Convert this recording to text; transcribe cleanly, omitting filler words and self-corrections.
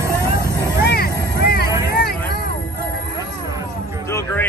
Still great.